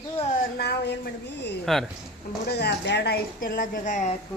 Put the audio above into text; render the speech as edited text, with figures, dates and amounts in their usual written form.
ಇದು ನಾವು ಏನು ಮಾಡಿದ್ವಿ? ಹಾಂ ರೀ. ನಮ್ಮ ಹುಡುಗ ಬೇಡ, ಇಷ್ಟೆಲ್ಲ ಜಾಗ.